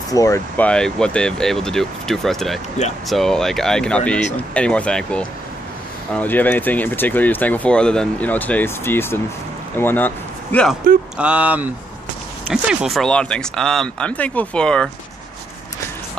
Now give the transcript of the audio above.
Floored by what they've able to do for us today. Yeah. So like I cannot be any more thankful. I don't know, do you have anything in particular you're thankful for other than, you know, today's feast and whatnot? Yeah. Boop. I'm thankful for a lot of things. I'm thankful for